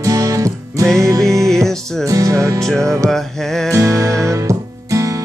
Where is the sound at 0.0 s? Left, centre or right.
Right.